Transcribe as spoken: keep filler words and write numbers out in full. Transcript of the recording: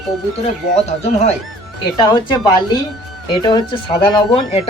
কবুতরের বদ হজম হয়। এটা হচ্ছে বালি, এটা হচ্ছে সাদা লবণ, এটা।